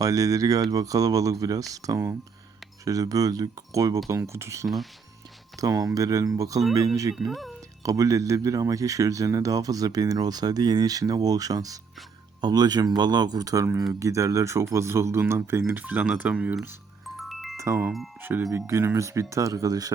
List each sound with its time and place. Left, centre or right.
0.0 s speech: right
7.3 s speech: centre
7.9 s speech: right
12.4 s speech: right
15.8 s speech: centre
17.2 s music: centre
18.2 s speech: right